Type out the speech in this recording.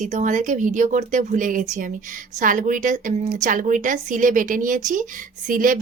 তোমাদেরকে ভিডিও করতে ভুলে গেছি আমি। চালগুড়িটা শিলে বেটে নিয়েছি। শিলে।